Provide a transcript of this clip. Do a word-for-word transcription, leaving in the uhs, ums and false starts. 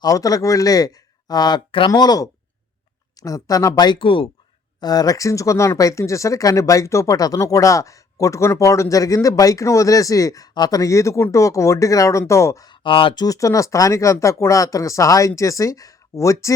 అవతలకు వెళ్ళే ఆ, క్రమంలో తన బైకు ఆ, రక్షించుకుందామని ప్రయత్నం చేశాడు. కానీ బైక్తో పాటు అతను కూడా కొట్టుకొని పోవడం జరిగింది. బైక్ను వదిలేసి అతను ఈదుకుంటూ ఒక ఒడ్డుకి రావడంతో ఆ చూస్తున్న స్థానికులంతా కూడా అతనికి సహాయం చేసి వచ్చి.